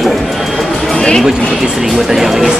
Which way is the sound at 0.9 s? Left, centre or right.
Left.